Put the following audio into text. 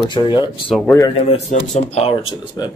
Yard. So we are going to send some power to this bad.